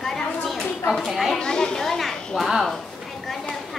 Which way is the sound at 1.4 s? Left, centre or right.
Centre.